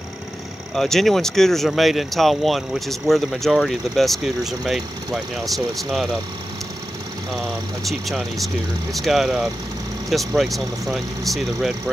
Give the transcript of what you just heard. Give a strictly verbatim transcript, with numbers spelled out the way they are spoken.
Uh, genuine scooters are made in Taiwan, which is where the majority of the best scooters are made right now, so it's not a, um, a cheap Chinese scooter. It's got uh, disc brakes on the front. You can see the red brake.